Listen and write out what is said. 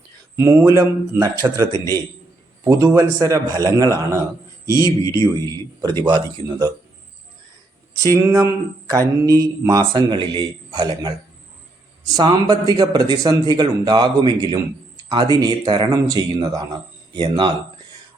മൂലം നക്ഷത്രത്തിന്റെ പുതുവത്സര ഫലങ്ങളാണ് ഈ വീഡിയോയിൽ പ്രതിപാദിക്കുന്നത്. ചിങ്ങം, കന്നി മാസങ്ങളിലെ ഫലങ്ങൾ. സാമ്പത്തിക പ്രതിസന്ധികൾ ഉണ്ടാകുമെങ്കിലും അതിനെ തരണം ചെയ്യുന്നതാണ്. എന്നാൽ